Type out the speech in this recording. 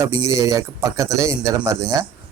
அப்படிங்கிற ஏரியாவுக்கு பக்கத்தில் இந்த இடம் வருதுங்க.